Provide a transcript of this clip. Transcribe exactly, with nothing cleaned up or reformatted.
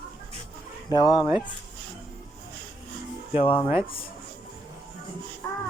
Devam et. Devam et.